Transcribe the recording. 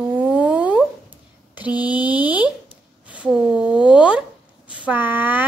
2, 3, 4, 5.